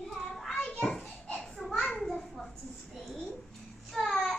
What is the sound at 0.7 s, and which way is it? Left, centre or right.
Children playing, centre.